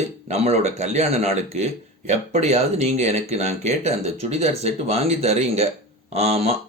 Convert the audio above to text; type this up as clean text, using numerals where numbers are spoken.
நம்மளோட கல்யாண நாளுக்கு எப்படியாவது நீங்க எனக்கு நான் கேட்ட அந்த சுடிதார் செட்டு வாங்கி தரீங்க. ஆமா.